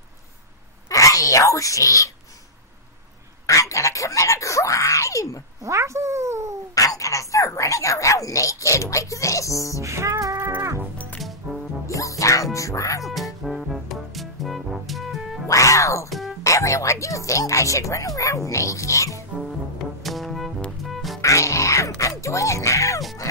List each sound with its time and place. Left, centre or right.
0.8 s wail: left
3.4 s a sound: left
5.6 s speech: right
6.7 s a woman's voice: left
9.8 s music: right
11.1 s music: centre
11.8 s music: left
12.5 s a woman's voice: left
13.0 s music: centre
15.4 s cat: left
16.1 s music: centre
16.4 s speech: left
20.0 s music: centre
21.2 s music: left